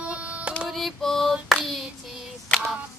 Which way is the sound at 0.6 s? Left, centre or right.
Centre.